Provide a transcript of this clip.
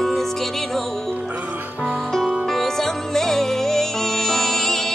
Is getting old. Was I made?